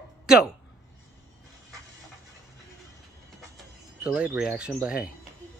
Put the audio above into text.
Go! Delayed reaction, but hey.